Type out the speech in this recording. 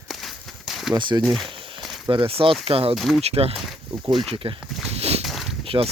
У нас сьогодні пересадка, одлучка, укольчики. Зараз.